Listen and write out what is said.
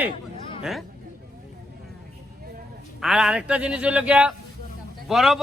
হ্যাঁ, আর আরেকটা জিনিস হলো গিয়া বড়।